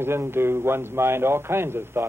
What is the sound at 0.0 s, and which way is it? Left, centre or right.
A man's voice, right.